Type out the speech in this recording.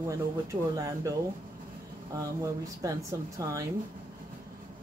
Went over to Orlando, where we spent some time.